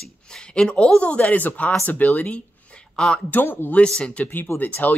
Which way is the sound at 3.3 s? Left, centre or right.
Left.